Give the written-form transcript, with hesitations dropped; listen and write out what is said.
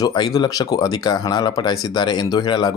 5 ಲಕ್ಷಕ್ಕೂ ಅಧಿಕ ಹಣ ಲಪಟಾಯಿಸಿದ್ದಾರೆ ಎಂದು ಹೇಳಲಾಗುತ್ತಿದೆ.